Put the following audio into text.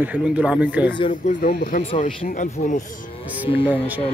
الحلوين دول عاملين كام؟ الفريزيان الجوز ده هم ب 25,000 ونص. بسم الله ما شاء الله.